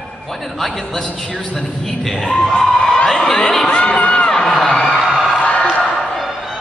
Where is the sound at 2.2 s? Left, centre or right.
Centre.